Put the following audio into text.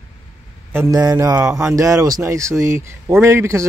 And then Hondata was nicely, or maybe because